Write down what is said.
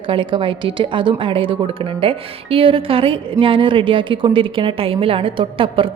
തക്കാളിയൊക്കെ വഴറ്റിയിട്ട് അതും ആഡ് ചെയ്ത് കൊടുക്കുന്നുണ്ട്. ഈ ഒരു കറി ഞാൻ റെഡിയാക്കിക്കൊണ്ടിരിക്കുന്ന ടൈമിലാണ് തൊട്ടപ്പുറത്ത്.